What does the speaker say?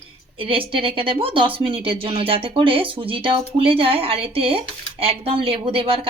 রেস্টে রেখে দেবো 10 মিনিটের জন্য, যাতে করে সুজিটাও ফুলে যায়। আর এতে একদম লেবু দেবার।